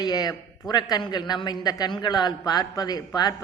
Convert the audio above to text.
புறக்கண்கள், நம்ம இந்த கண்களால் பார்ப்பதை.